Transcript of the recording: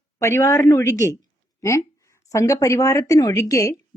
പരിവാറിനൊഴികെ, സംഘപരിവാരത്തിനൊഴികെ.